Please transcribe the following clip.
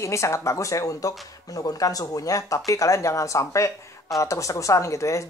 Ini sangat bagus ya untuk menurunkan suhunya, tapi kalian jangan sampai terus-terusan gitu ya.